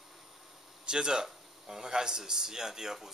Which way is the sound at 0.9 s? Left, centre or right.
Centre.